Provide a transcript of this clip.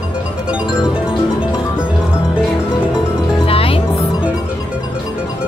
Nines?